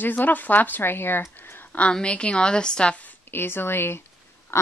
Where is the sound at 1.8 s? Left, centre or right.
Centre.